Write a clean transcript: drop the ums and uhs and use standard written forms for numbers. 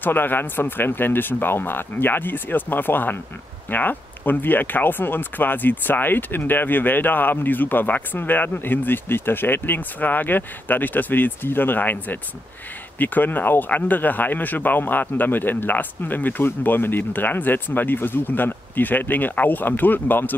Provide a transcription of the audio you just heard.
Toleranz von fremdländischen Baumarten. Ja, die ist erstmal vorhanden. Ja? Und wir erkaufen uns quasi Zeit, in der wir Wälder haben, die super wachsen werden, hinsichtlich der Schädlingsfrage, dadurch, dass wir jetzt die dann reinsetzen. Wir können auch andere heimische Baumarten damit entlasten, wenn wir Tulpenbäume nebendran setzen, weil die versuchen dann, die Schädlinge auch am Tulpenbaum zu